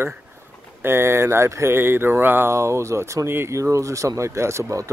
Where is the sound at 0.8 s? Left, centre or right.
Right.